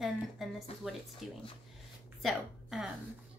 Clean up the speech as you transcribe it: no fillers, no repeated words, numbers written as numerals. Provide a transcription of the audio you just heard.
And this is what it's doing. So,